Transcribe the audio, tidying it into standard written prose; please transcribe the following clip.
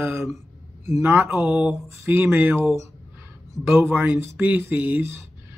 Not all female bovine species.